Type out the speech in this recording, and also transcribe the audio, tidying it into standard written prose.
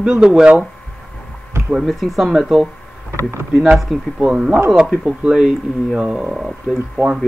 Build a well. We're missing some metal. We've been asking people, and not a lot of people play in playing Farmville.